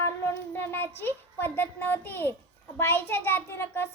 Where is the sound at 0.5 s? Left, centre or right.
Left.